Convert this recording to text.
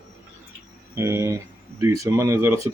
Дивіться, в мене зараз.